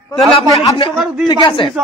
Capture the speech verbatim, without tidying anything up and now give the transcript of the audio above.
তাহলে আপনি আপনি ঠিক আছে।